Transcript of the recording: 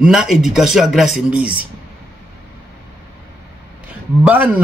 Na éducation ya Grâce Mbizi. Bana.